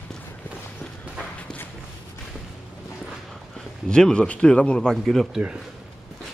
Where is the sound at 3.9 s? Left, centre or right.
Centre.